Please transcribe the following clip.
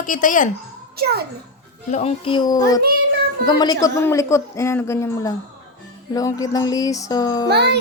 Kita yan. Diyan. Hello, ang cute. Huwag kang malikot, mong malikot. Ayan, ganyan mo lang. Hello, ang cute ng lizard.